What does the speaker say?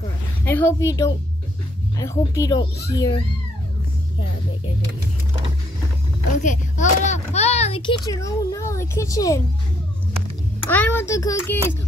I hope you don't hear. Yeah, I bet you. Okay. Oh no! Ah, the kitchen! Oh no, the kitchen! I want the cookies!